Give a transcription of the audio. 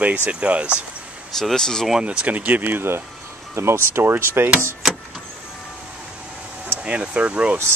Base it does. So this is the one that's going to give you the most storage space and a third row of